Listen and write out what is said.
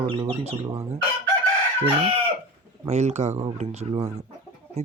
வள்ளுவர்னு சொல்லுவாங்க, இல்லைன்னா மயில்காகம் அப்படின்னு சொல்லுவாங்க.